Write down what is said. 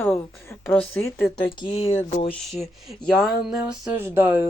Просити такі дощі. Я не осуждаю.